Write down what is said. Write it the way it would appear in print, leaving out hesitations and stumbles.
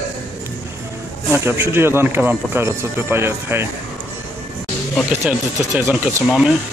Ok, przyjdzie jedzonko, wam pokażę, co tutaj jest, hej. Ok, to jest to jedzonko, co mamy.